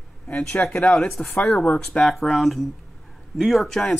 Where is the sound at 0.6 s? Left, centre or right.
Left.